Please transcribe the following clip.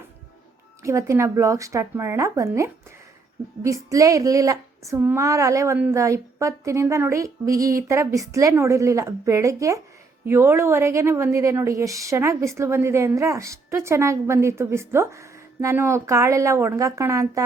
ಇವತ್ತಿನ blog start ಮಾಡೋಣ ಬನ್ನಿ. ಬಿಸಿಲೇ ಇರಲಿಲ್ಲ ಸುಮಾರು ಅಲ್ಲೇ ಒಂದು 20 ದಿನದಿಂದ ನೋಡಿ, ಈ ಥರ ಬಿಸಿಲೇ ನೋಡಿರಲಿಲ್ಲ. ಬೆಳಗ್ಗೆ 7:30ಗೆ ಬಂದಿದೆ ನೋಡಿ, ಎಷ್ಟು ಚೆನ್ನಾಗಿ ಬಿಸಿಲು ಬಂದಿದೆ ಅಂದರೆ ಅಷ್ಟು ಚೆನ್ನಾಗಿ ಬಂದಿತ್ತು ಬಿಸಿಲು. ನಾನು ಕಾಳೆಲ್ಲ ಒಣಗಾಕೋಣ ಅಂತ.